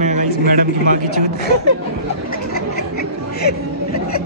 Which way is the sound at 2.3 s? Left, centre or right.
Left.